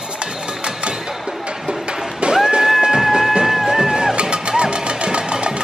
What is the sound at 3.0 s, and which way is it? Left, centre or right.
Music, centre.